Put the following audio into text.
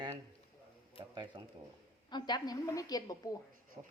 นจับไปสองตัว เอาจับนี่มันบ่มีเกล็ดบ่ปู่